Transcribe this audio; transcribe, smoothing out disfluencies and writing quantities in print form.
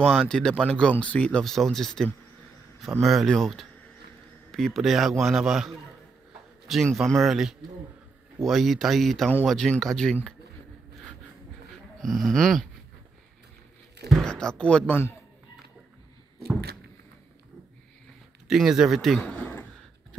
Wanted up on the ground, Sweet Love sound system from early out. People they are going to have a drink from early. Who a eat a eat and who a drink a drink. That a quote, man. Thing is everything.